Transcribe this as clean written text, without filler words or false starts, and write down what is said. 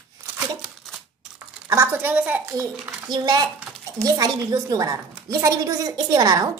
ठीक है। अब आप सोच रहे होंगे सर कि मैं ये सारी वीडियोस क्यों बना रहा हूँ। ये सारी वीडियोस इसलिए बना रहा हूँ।